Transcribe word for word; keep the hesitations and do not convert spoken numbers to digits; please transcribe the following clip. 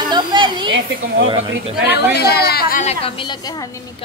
Este como va para criticar. Pregúntale a la, a la Camila que es anímica.